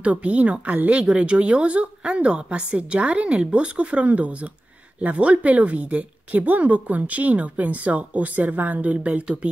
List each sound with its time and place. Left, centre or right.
0.0 s speech: right